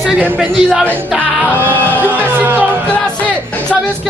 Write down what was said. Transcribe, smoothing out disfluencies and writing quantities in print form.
Bienvenida, venta. Imbécil con clase, ¿sabes qué?